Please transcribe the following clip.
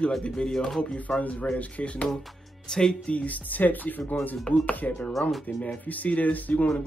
You like the video, I hope you find this very educational. Take these tips if you're going to boot camp and run with it, man. If you see this, you're going to